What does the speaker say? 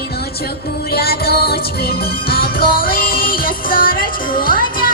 Віночок у рядочки, а коли я сорочку одягну.